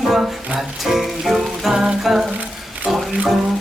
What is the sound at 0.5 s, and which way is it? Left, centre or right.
Music, centre.